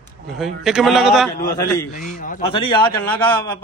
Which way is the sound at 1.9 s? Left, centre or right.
Left.